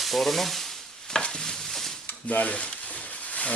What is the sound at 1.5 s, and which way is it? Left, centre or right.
Stir, centre.